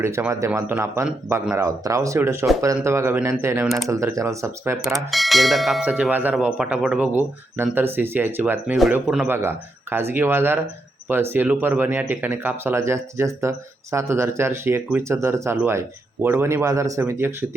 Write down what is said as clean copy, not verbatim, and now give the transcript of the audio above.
व्हिडिओच्या माध्यमातून आपण बघणार आहोत. तर अवश्य व्हिडिओ शेवटपर्यंत बघा. विनंती आहे, नवीन असेल तर चॅनल सबस्क्राईब करा. एकदा कापसाचे बाजारभाव पटापट बघू, नंतर CCIची बातमी. व्हिडिओ पूर्ण बघा. खाजगी बाजार सेलू परभणी या ठिकाणी कापसाला जास्तीत जास्त 7421चा दर चालू आहे. वडवणी बाजार समिती 100.